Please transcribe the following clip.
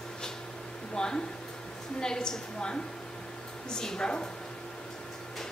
1, -1, 0.